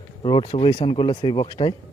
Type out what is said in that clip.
Road position করলো সেই বক্সটাই।